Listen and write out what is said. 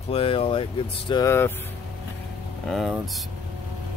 Play, all that good stuff. Let's